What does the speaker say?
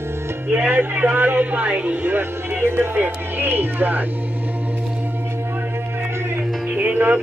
Yes, God Almighty, you have to be in the midst. Jesus. King of